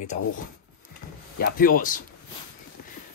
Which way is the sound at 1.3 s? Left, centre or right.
Left.